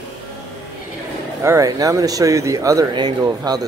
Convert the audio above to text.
All right, now I'm going to show you the other angle of how the